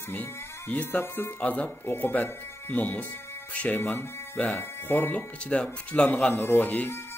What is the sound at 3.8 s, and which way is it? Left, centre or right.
Speech, left.